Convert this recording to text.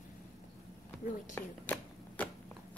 Really cute.